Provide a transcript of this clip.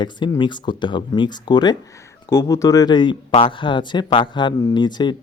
Vaccine mix করতে হবে। Mix করে কবুতরের এই পাখা আছে, পাখার নিচে।